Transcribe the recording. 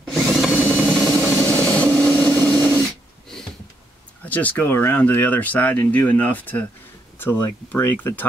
I just go around to the other side and do enough to like break the top.